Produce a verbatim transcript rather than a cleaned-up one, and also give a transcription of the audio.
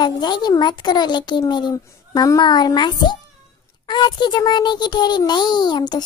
लग जाएगी, मत करो। लेकिन मेरी मम्मा और मासी आज के जमाने की ठहरी, नहीं हम तो।